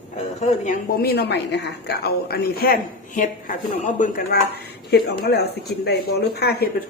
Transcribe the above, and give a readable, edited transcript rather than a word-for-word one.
เขาเอิ้นหยังบ่มีหน่อไม้นะคะก็เอาอันนี้แทนเห็ดค่ะพี่น้องมาเบิ่งกันว่าเห็ดออกมาแล้วสิกินได้บ่หรือพาเห็ดไป